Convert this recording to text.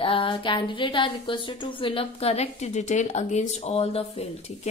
Candidate are requested to fill up correct detail against all the field, ठीक है।